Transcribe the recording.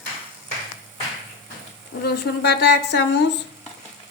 রসুন বাটা 1 চামচ।